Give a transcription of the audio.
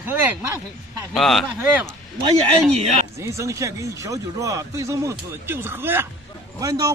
我也爱你。人生献给小酒桌，醉生梦死就是喝呀。弯刀。